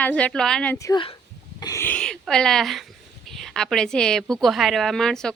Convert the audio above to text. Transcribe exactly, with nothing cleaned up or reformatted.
આજે એટલો આનંદ થયો. ઓલા આપણે જે ભૂકો હારવા માણસો.